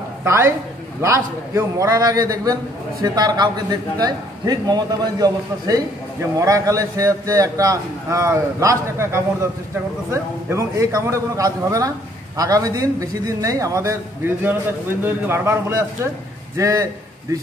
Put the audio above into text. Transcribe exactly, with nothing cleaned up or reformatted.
তাই লাস্ট কেউ মরার আগে দেখবেন সে তার কাউকে দেখতে চায়, ঠিক মমতা ব্যানার্জির অবস্থা সেই যে মরাকালে সে হচ্ছে একটা লাস্ট একটা কামড় দেওয়ার চেষ্টা করতেছে এবং এই কামড়ে কোনো কাজ হবে না। আগামী দিন বেশি দিন নেই। আমাদের বিরোধী দলনেতা শুভেন্দু অধিকারী বারবার বলে আসছে যে।